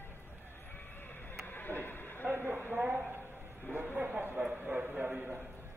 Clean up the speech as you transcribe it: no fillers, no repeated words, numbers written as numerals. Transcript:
Allez, 1% le 69 qui arrive.